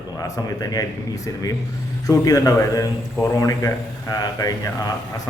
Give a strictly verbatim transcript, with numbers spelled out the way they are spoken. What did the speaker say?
ആ സമയത്ത് തന്നെയായിരിക്കും ഈ സിനിമയും ഷൂട്ട് ചെയ്തിട്ടുണ്ടാവുക. ഏതായാലും കൊറോണയൊക്കെ കഴിഞ്ഞ ആ ആ.